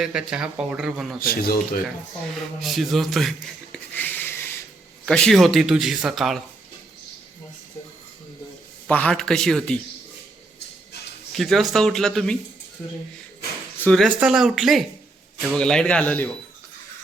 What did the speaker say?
का चहा पावडर बनवतोय? शिजवतोय. शिजवतोय. कशी होती तुझी सकाळ? मस्त, सुंदर. पहाट कशी होती? किती वाजता उठला तुम्ही? सूर्यास्ताला उठले. हे बघ, लाईट घालवली बघ.